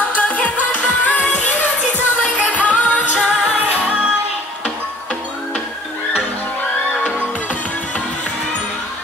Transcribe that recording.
ก็แค่ผ่านไป ที่เธอไม่เคยพอใจ